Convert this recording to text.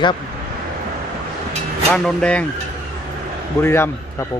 ครับ บ้านโนนแดง บุรีรัมย์ครับผม